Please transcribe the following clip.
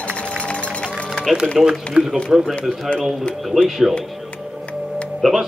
Edmond North's musical program is titled Glacial. The